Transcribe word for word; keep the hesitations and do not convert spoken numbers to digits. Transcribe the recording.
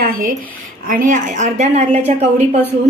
आहे आणि अर्ध्या नारळाच्या कवडीपासून.